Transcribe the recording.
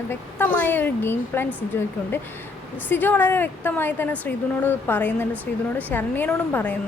വ്യക്തമായ ഒരു game plan സിജോയ്ക്കുണ്ട്. Sijo വളരെ വ്യക്തമായി തന്നെ ശ്രീതുവിനോട് പറയുന്നുണ്ട്, ശ്രീതുവിനോട് ശരണ്യനോടും പറയുന്നുണ്ട്.